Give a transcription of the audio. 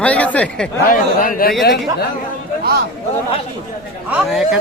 হয়ে গেছে, দেখি দেখি।